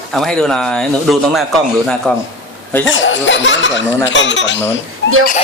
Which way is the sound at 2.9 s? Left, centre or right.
Left.